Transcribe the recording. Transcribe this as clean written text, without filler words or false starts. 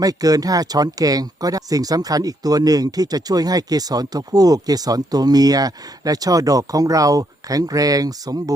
ไม่เกิน 5 ช้อนแกงก็ได้สิ่งสำคัญอีกตัวหนึ่งที่จะช่วยให้เกสรตัวผู้เกสรตัวเมีย และช่อดอกของเราแข็งแรงสมบูรณ์